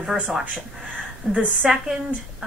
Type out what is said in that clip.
Reverse auction. The second.